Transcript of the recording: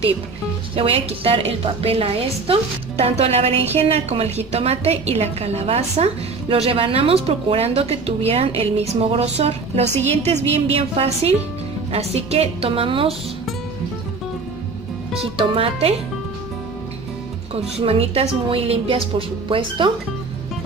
Tip. Le voy a quitar el papel a esto. Tanto la berenjena como el jitomate y la calabaza los rebanamos procurando que tuvieran el mismo grosor. Lo siguiente es bien, bien fácil, así que tomamos jitomate con sus manitas muy limpias, por supuesto.